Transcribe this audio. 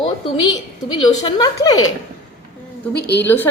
ও তুমি তুমি লোশন মাখলে? তুমি এই লোশন।